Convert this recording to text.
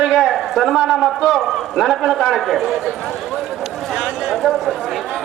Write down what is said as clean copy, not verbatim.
ಸನ್ಮಾನ ಮತ್ತು ನೆನಪಿನ ಕಾಣಿಕೆ.